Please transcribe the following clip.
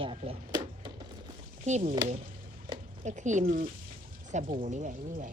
ออกเลย ครีมนี่ ก็ครีม สบู่นี่ไงนี่ไง